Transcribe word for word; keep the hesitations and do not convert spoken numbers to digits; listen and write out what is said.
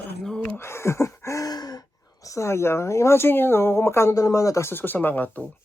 Ano? Sayang. Imagine yun, no, kung magkano na naman nagastos ko sa mga to.